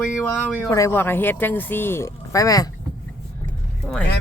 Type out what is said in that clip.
ผู้ใดบอกให้เฮ็ดจังซี่ ไปแม่โอ้ย